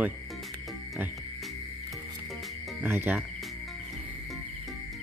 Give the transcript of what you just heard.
Đây. Hai cá.